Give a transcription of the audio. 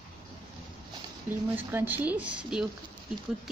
5 scrunchies diikuti.